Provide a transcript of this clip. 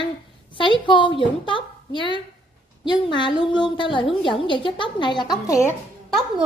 Sấy khô dưỡng tóc nha. Nhưng mà luôn luôn theo lời hướng dẫn vậy chứ tóc này là tóc thiệt, tóc người.